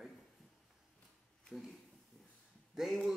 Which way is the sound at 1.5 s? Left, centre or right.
Centre.